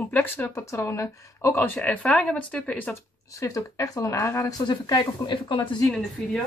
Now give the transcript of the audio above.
Complexere patronen. Ook als je ervaring hebt met stippen is dat schrift ook echt wel een aanrader. Ik zal eens even kijken of ik hem even kan laten zien in de video.